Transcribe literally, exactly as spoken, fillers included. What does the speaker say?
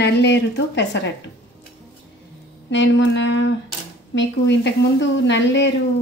నల్లేరుతో పెసరట్టు. నేను మొన్న మీకు ఇంతకుముందు నల్లేరు.